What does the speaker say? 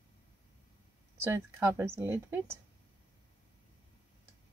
So it covers a little bit.